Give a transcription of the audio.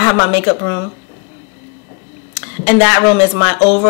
I have my makeup room, and that room is my